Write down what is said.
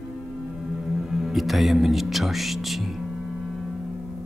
I tajemniczości.